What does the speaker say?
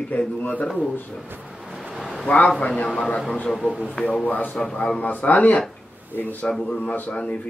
Digawe donga terus. Wa fa nyamaraken sapa Gusti Allah asab al masaniya ing sabul masani.